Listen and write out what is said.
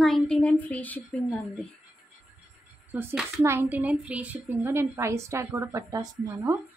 99 free shipping అండి. So 699 free shipping. నేను price tag కూడా పెట్టేస్తున్నాను.